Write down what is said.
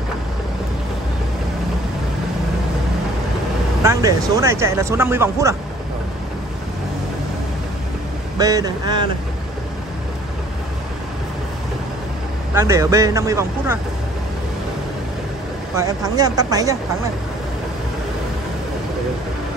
Đang để số này chạy là số 50 vòng phút à? B này, A này. Đang để ở B 50 vòng phút ha. Và em thắng nhá, em tắt máy nhá, thắng này.